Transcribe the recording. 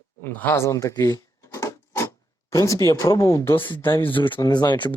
Газ вон такий. В принципі, я пробував, досить навіть зручно. Не знаю, чи